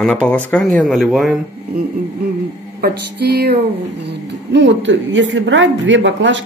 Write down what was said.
А на полоскание наливаем? Почти, ну вот если брать две баклажки.